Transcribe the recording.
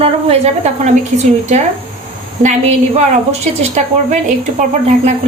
নরম হয়ে যাবে তখন আমি খিচুড়িটা নামিয়ে নিব। আর অবশ্যই চেষ্টা করবেন একটু পরপর ঢাকনা খুলে।